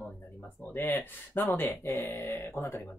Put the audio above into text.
のになりますので、なので、このあたりは